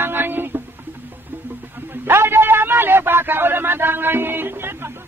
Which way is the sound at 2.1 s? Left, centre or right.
Right.